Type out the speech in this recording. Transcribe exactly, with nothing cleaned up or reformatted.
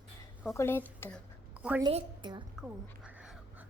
Calculator. Calculator aku.